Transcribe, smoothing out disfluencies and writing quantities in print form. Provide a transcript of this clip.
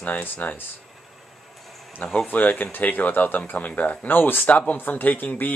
Nice, nice. Now hopefully I can take it without them coming back. No, stop them from taking B.